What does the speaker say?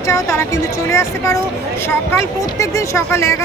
চাও তারা কিন্তু চলে আসতে পারো। সকাল প্রত্যেক দিন সকাল 11।